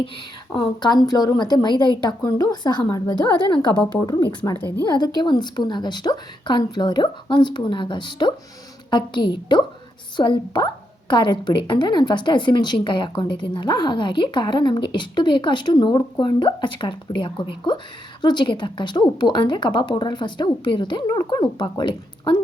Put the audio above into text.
Cornflour ಮತ್ತು ಮೈದಾ ಹಿಟ್ಟು ಹಾಕ್ಕೊಂಡು ಸಹ ಮಾಡ್ಬೋದು. ಆದರೆ ನಾನು ಕಬಾಬ್ ಪೌಡ್ರು ಮಿಕ್ಸ್ ಮಾಡ್ತಾಯಿದ್ದೀನಿ. ಅದಕ್ಕೆ 1 ಸ್ಪೂನ್ ಆಗೋಷ್ಟು ಕಾರ್ನ್ಫ್ಲೋರು, 1 ಸ್ಪೂನ್ ಆಗೋಷ್ಟು ಅಕ್ಕಿ ಹಿಟ್ಟು, ಸ್ವಲ್ಪ ಖಾರದ ಪುಡಿ. ಅಂದರೆ ನಾನು ಫಸ್ಟೇ ಹಸಿಮೆಣ್ಸಿನ್ಕಾಯಿ ಹಾಕ್ಕೊಂಡಿದ್ದೀನಲ್ಲ, ಹಾಗಾಗಿ ಖಾರ ನಮಗೆ ಎಷ್ಟು ಬೇಕೋ ಅಷ್ಟು ನೋಡಿಕೊಂಡು ಅಚ್ಚ ಖಾರದ ಪುಡಿ ಹಾಕ್ಕೋಬೇಕು. ರುಚಿಗೆ ತಕ್ಕಷ್ಟು ಉಪ್ಪು, ಅಂದರೆ ಕಬಾಬ್ ಪೌಡ್ರಲ್ಲಿ ಫಸ್ಟೇ ಉಪ್ಪು ಇರುತ್ತೆ, ನೋಡ್ಕೊಂಡು ಉಪ್ಪು ಹಾಕ್ಕೊಳ್ಳಿ. ಒಂದು.